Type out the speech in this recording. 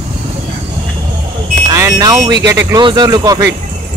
And now we get a closer look of it.